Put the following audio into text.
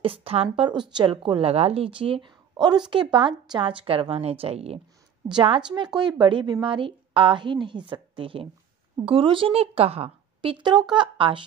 स्थान पर उस जल को लगा लीजिए और उसके बाद जांच करवाने जाइए। जांच में कोई बड़ी बीमारी आ ही नहीं सकती है। गुरुजी ने कहा, पितरों का आशीर्वाद।